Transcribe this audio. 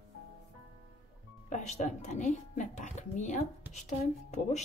Vazhdojmë tani me pak miell, shtojmë poshtë.